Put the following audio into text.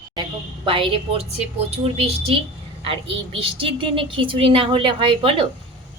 দেখো বাইরে পড়ছে প্রচুর বৃষ্টি, আর এই বৃষ্টির দিনে খিচুড়ি না হলে হয় বলো?